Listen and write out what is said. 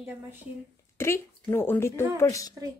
The machine. Three? No, only two No, first. Three.